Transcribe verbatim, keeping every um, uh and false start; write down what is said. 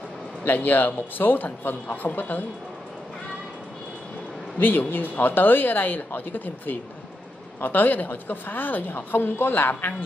Là nhờ một số thành phần họ không có tới. Ví dụ như họ tới ở đây là họ chỉ có thêm phiền thôi, họ tới ở đây họ chỉ có phá thôi chứ họ không có làm ăn.